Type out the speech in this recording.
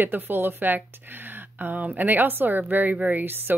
Get the full effect. And they also are very, very